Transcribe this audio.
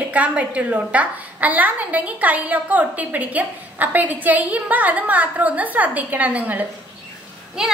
എടുക്കാൻ പറ്റുള്ളൂ കേട്ടോ. അല്ലാന്നുണ്ടെങ്കിൽ കയ്യിലൊക്കെ ഒട്ടിപ്പിടിക്കും. അപ്പൊ ഇത് ചെയ്യുമ്പോൾ അത് മാത്രം ഒന്ന് ശ്രദ്ധിക്കണം നിങ്ങൾ. ഇനി.